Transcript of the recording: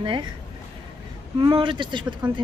Może też coś pod kątem.